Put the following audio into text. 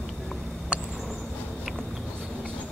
(no speech)